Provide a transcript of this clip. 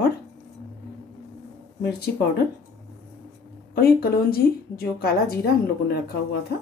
और मिर्ची पाउडर और ये कलौंजी जो काला जीरा हम लोगों ने रखा हुआ था।